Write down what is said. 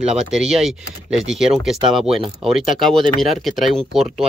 La batería y les dijeron que estaba buena. Ahorita acabo de mirar que trae un corto.